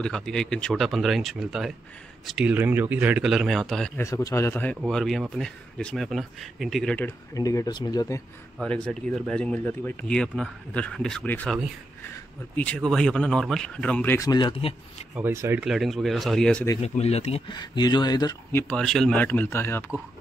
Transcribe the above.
दिखाती है। एक इंच छोटा 15 इंच मिलता है स्टील रिम जो कि रेड कलर में आता है। ऐसा कुछ आ जाता है ORVM अपने, जिसमें अपना इंटीग्रेटेड इंडिकेटर्स मिल जाते हैं। RXZ की इधर बैजिंग मिल जाती है भाई। ये अपना इधर डिस्क ब्रेक्स आ गई और पीछे को भाई अपना normal drum brakes मिल जाती हैं। और भाई साइड क्लैडिंग्स वगैरह सारी ऐसे देखने को मिल जाती हैं। ये जो है इधर ये पार्शियल मैट मिलता है आपको।